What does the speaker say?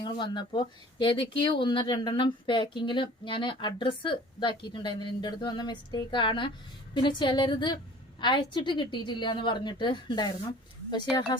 വന്നപ്പോൾ ഏതൊക്കെയോ ഒന്നോ രണ്ടെണ്ണം പാക്കിങ്ങിൽ ഞാൻ അഡ്രസ്സ് ഇതാക്കിയിട്ടുണ്ടായിരുന്നില്ല. എന്റെ അടുത്ത് വന്ന മിസ്റ്റേക്കാണ്. പിന്നെ ചിലരത് അയച്ചിട്ട് കിട്ടിയിട്ടില്ല എന്ന് പറഞ്ഞിട്ട് ഉണ്ടായിരുന്നു. പക്ഷേ ആ